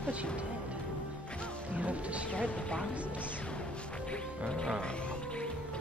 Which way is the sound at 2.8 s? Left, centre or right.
Right.